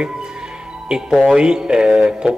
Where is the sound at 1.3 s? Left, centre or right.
Right.